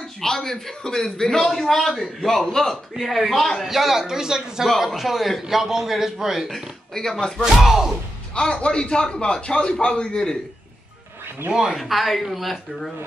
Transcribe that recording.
I've been filming this video. No, you haven't. Bro, look. You haven't. Y'all got 3 seconds to tell me my controller is. Y'all both get this spray. You got my spray. No! What are you talking about? Charlie probably did it. One. I even left the room.